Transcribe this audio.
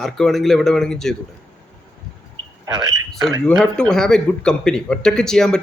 ആർക്ക് വേണമെങ്കിലും എവിടെ വേണമെങ്കിലും ചെയ്തൂടെ? So you have to have a good company. ഒറ്റയ്ക്ക് ചെയ്യാൻ പറ്റുന്ന.